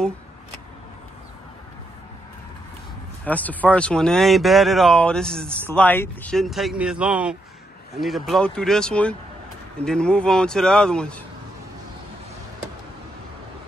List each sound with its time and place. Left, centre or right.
3.3 s speech: centre